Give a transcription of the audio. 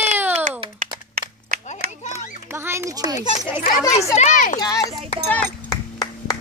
Well, here he comes. Behind the trees. Stay, stay, guys. Stay back.